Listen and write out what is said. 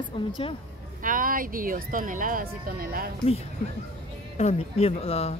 Ay, Dios, toneladas y toneladas. Mira, transmitiendo la.